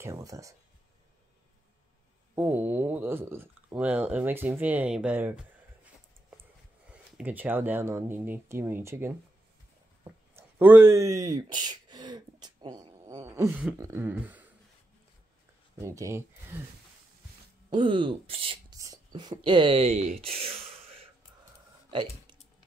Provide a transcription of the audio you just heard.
Count with us. Oh, well, it makes me feel any better. You can chow down on the give me chicken. Hooray! Okay. Ooh. Yay!